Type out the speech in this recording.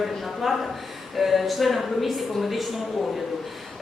Заробітна плата членам комісії по медичному огляду.